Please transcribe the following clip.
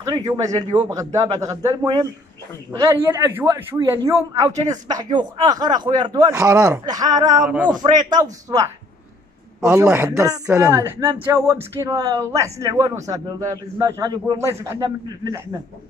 يقدروا يجيو مازال اليوم، غدا، بعد غدا. المهم غير هي الأجواء شوية اليوم عاوتاني الصباح جو آخر أخويا رضوان. حرارة. الحرارة مفرطة في الصباح. الله يحضر السلامة. الحمام تا هو مسكين، الله يحسن العوان وصافي، زعما اش غادي نقول، الله يسمح لنا من الحمام.